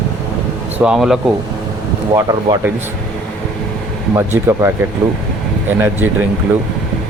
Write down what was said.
స్వాములకు water bottles, మజ్జిగ ప్యాకెట్లు, ఎనర్జీ డ్రింక్లు.